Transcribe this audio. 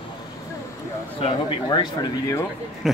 So I hope it works for the video.